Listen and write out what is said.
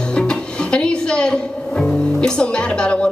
And he said, "You're so mad about it one.